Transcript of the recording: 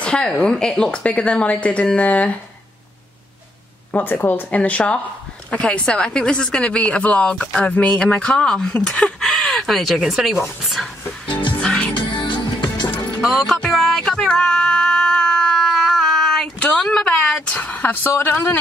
Home, it looks bigger than what I did in the, what's it called, in the shop. Okay, so I think this is going to be a vlog of me and my car. I'm only joking, it's only once. Sorry. Oh, copyright, copyright! Done my bed. I've sorted it underneath.